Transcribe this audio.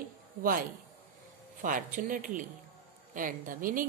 Y. Fortunately. And the meaning.